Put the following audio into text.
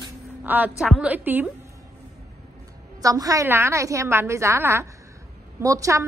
Trắng lưỡi tím. Dòng hai lá này thì em bán với giá là 100.